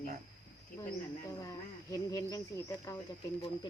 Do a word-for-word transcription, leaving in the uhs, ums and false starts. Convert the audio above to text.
ที่ เบิ่ง เพิ่นนั่น แต่ว่า ออกมา เห็นเห็นจังสี่แต่เก่าจะเป็นบนเป็น